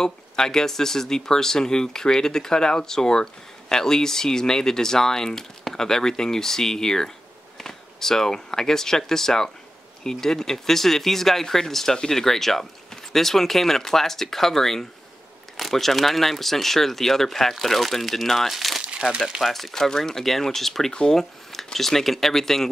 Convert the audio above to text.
I guess this is the person who created the cutouts, or at least he's made the design of everything you see here. So I guess check this out. He did, if he's the guy who created this stuff, he did a great job. This one came in a plastic covering, which I'm 99% sure that the other pack that I opened did not have that plastic covering, again, which is pretty cool. Just making everything